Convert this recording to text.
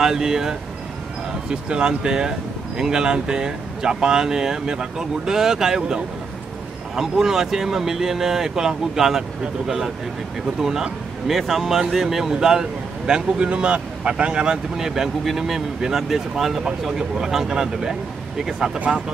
ඉතාලිය, ස්විට්සර්ලන්තය, එංගලන්තය, ජපානය මේ රටවල් ගොඩක අය උදව් කළා. සම්පූර්ණ වශයෙන්ම මිලියන 11කුත් ගාණක් ඉතුරු කරලා එකතු වුණා. මේ සම්බන්ධයෙන් මේ මුදල් බැංකු ගිණුම පටන් අරන් තිබුණේ. බැංකු ගිණුමේ වෙනත් දේශපාලන පක්ෂ වගේ හොරකම් කරන්න බෑ. ඒකේ සත පහක්.